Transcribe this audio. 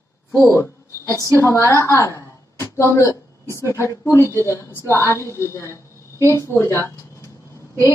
4 HCF हमारा आ रहा है। तो हम लोग इसमें 32 लिख देते हैं, उसके बाद आगे लिख देते हैं 8 4 जा।